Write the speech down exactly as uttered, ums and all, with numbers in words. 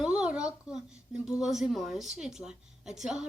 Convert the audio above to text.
Минулого року не було зимою світла, а цього.